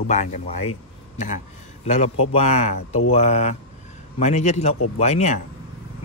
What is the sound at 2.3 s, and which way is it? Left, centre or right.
Speech, left.